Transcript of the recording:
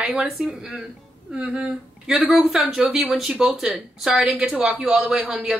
You want to see me? You're the girl who found Jovi when she bolted. Sorry I didn't get to walk you all the way home the other